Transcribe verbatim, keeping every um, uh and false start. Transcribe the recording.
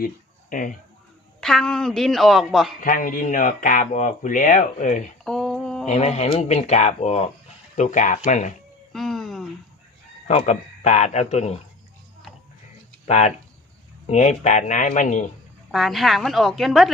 เออ ทางดินออกบ่ ทางดินออกกาบออกพู้นแล้ว เออ โอ้ ให้มันให้มันเป็นกาบออก ตัวกาบมันน่ะ อืม เฮากับปาดเอาตัวนี้ ปาดเงยปาดนายมันนี่ ปานห่างมันออกจนเบิด